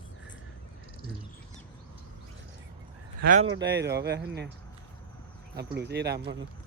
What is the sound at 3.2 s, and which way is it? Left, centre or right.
Speech, right.